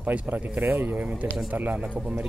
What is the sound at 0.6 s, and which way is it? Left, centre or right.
Speech, right.